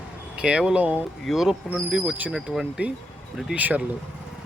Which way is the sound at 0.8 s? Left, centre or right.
Right.